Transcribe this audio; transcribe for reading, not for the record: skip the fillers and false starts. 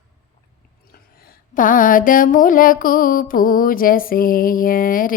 పాదములకు పూజ సేయరే.